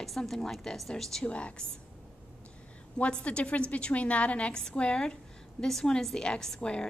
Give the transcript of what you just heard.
Something like this. There's 2x. What's the difference between that and x squared? This one is the x squared.